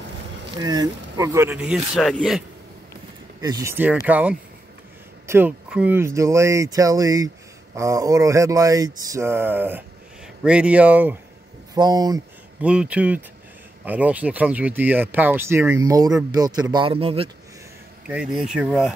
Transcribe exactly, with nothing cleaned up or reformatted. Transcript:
And we'll go to the inside here. Here's your steering column. Tilt, cruise, delay, telly, uh, auto headlights, uh, radio, phone, Bluetooth. Uh, it also comes with the uh, power steering motor built to the bottom of it. Okay, there's your uh,